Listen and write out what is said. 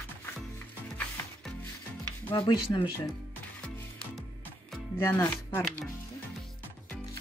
В обычном же для нас формате.